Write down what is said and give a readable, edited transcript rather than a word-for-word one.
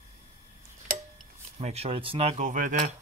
Make sure it's snug over there.